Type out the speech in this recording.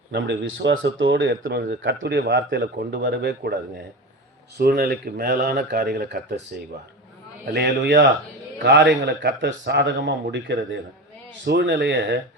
நம்முடைய விசுவாசத்தோடு எடுத்துட்டு வந்து கர்த்தருடைய வார்த்தையில கொண்டு வரவே கூடாதுங்க. சூழ்நிலைக்கு மேலான காரியங்களை கர்த்தர் செய்வார். அல்லேலூயா. காரியங்களை கர்த்தர் சாதகமாக முடிக்கிறது. சூழ்நிலையை.